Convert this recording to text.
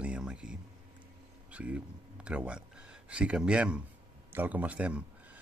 Teníem aquí, o sigui, creuat. Si canviem, tal com estem,